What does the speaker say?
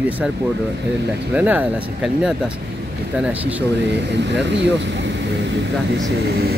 Ingresar por la explanada, las escalinatas que están allí sobre Entre Ríos, detrás de ese